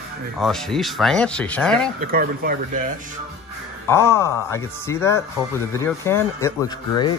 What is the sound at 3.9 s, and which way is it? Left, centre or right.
Speech, centre.